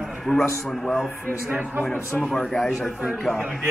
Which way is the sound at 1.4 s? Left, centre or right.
Right.